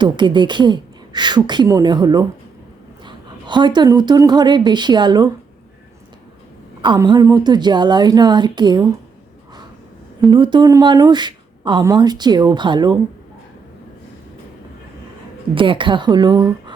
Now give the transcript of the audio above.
তোকে দেখে সুখী মনে হলো, হয়তো নতুন ঘরে বেশি আলো। আমার মতো জ্বালায় না আর কেউ, নতুন মানুষ আমার চেয়েও ভালো। দেখা হলো।